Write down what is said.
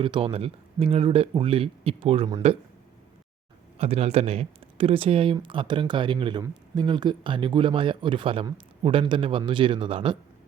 ഒരു തോന്നൽ നിങ്ങളുടെ ഉള്ളിൽ ഇപ്പോഴുമുണ്ട്. അതിനാൽ തന്നെ തീർച്ചയായും അത്തരം കാര്യങ്ങളിലും നിങ്ങൾക്ക് അനുകൂലമായ ഒരു ഫലം ഉടൻ തന്നെ വന്നു ചേരുന്നതാണ്.